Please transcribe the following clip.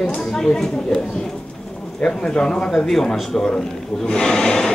Βοηθητικές. Έχουμε τα ονόματα δύο μαστόρων που δούλεψαν.